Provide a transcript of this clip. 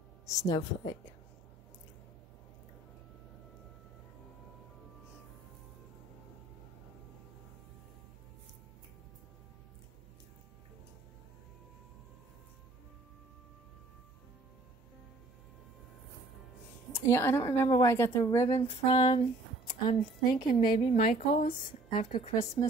Snowflake. Yeah, I don't remember where I got the ribbon from. I'm thinking maybe Michael's after Christmas.